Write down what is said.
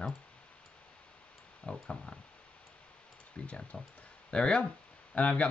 No? Oh, come on. Just be gentle. There we go. And I've got